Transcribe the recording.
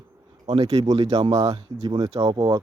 অনেকেই বলি যে আমরা জীবনে চাওয়া পাওয়া।